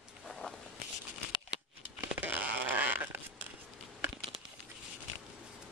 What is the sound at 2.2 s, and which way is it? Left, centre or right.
Fart, right.